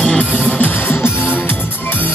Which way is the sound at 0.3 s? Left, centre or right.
Right.